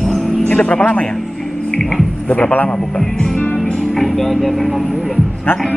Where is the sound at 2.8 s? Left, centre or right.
Centre.